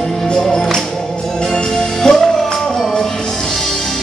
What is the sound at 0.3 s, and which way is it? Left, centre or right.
Music, centre.